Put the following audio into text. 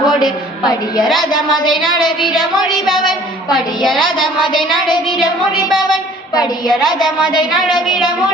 ஓடு. படிய ரதமதை நடுவிட மொழிபவன், படிய ரதமதை நடுவிட மொழிபவன், படிய ரதமதை நடுவிட.